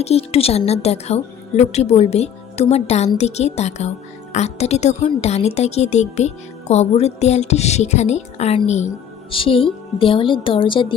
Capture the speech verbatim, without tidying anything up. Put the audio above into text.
আমাকে একটু জান্নাত দেখাও। লোকটি বলবে, তোমার ডান দিকে তাকাও। আত্মাটি তখন ডানে তাকিয়ে দেখবে কবরের দেয়ালটি সেখানে আর নেই। সেই দেওয়ালের দরজা দিয়ে।